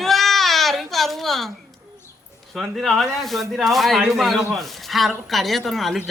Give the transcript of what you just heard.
આ તારું આ. શાંતિ રાખો લે, શાંતિ રાખો. પાણી નહીં નાખવાનું. હારું કાઢ્યા તને આલુ.